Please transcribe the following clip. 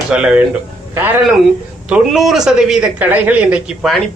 சொல்ல வேண்டும். காரணம், 90% கடைகள் இன்றைக்கு பானி.